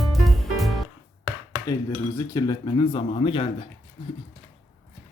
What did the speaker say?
Ellerimizi kirletmenin zamanı geldi.